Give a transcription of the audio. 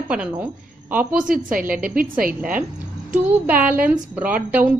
பண்ணணும்? ஆப்போசிட் சைடில், டெபிட் சைடில் to balance brought down.